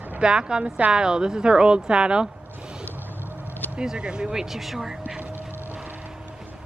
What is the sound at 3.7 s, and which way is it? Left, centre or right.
Speech, centre.